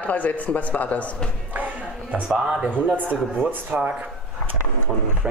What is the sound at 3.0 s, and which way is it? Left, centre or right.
Speech, right.